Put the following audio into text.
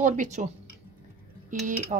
Torbicu i